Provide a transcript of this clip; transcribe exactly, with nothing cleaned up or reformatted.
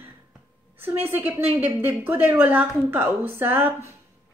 Sumisikip na yung dibdib ko dahil wala akong kausap.